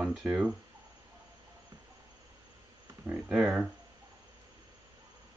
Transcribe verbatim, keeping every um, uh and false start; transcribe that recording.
One, two, right there.